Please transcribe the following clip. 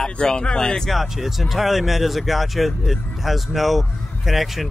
Grown plants. A gotcha. It's entirely meant as a gotcha. It has no connection.